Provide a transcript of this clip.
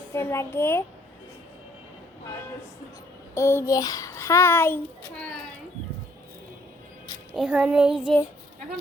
লাগে। এই যে হাই, এখানে এই যে।